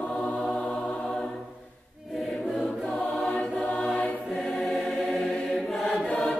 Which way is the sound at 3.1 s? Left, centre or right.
Centre.